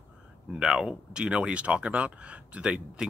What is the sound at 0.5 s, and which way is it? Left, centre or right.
Speech, centre.